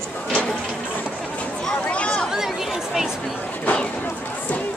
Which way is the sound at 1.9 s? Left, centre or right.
Left.